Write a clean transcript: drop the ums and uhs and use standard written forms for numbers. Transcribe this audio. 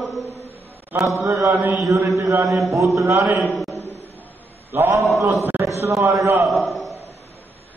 Cluster కానీ, unit కానీ, booth కానీ, లాస్ట్ లో సెక్షన్ వారిగా.